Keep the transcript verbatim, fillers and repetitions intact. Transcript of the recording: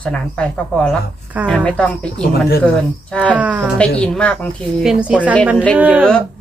สนานไปก็พอละ ค่ะ อ่าไม่ต้องไปอินมันเกิน ใช่ ค่ะ ไปอินมากบางที เป็นสีสัน คนเล่น บันเทิง เล่นเยอะ